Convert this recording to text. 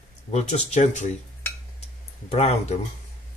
We'll just gently brown them.